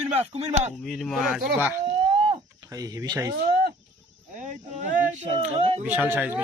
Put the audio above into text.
কুমির মাছ, কুমির মাছ, বাহ, এই হেভি সাইজ, বিশাল সাইজ।